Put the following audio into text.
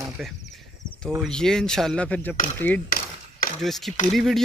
यहाँ पे। तो ये इंशाल्लाह फिर जब कंप्लीट जो इसकी पूरी वीडियो।